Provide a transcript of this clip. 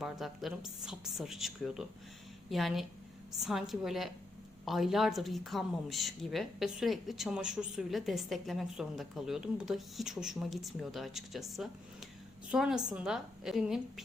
Bardaklarım sapsarı çıkıyordu. Yani sanki böyle aylardır yıkanmamış gibi ve sürekli çamaşır suyuyla desteklemek zorunda kalıyordum. Bu da hiç hoşuma gitmiyordu açıkçası. Sonrasında elinin